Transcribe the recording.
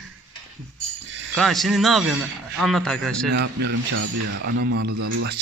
Kaan şimdi ne yapıyorsun? Anlat arkadaşlar. Ne yapmıyorum ki abi ya. Anam ağladı Allah.